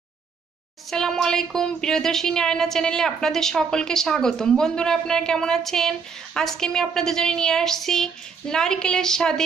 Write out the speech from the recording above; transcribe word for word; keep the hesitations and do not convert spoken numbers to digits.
আসসালামু আলাইকুম, প্রিয়দর্শিনী আয়না চ্যানেলে আপনাদের সকলকে স্বাগতম। বন্ধুরা, আপনারা কেমন আছেন? আজকে আমি আপনাদের জন্য নিয়ে আসছি নারকেলের স্বাদে।